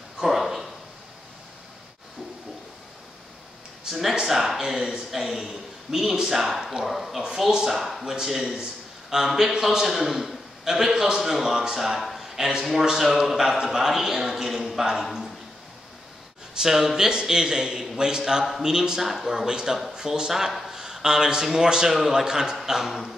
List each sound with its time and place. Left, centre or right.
0.2 s a sound: centre
4.1 s a man's voice: centre
8.0 s a man's voice: centre
16.5 s a man's voice: centre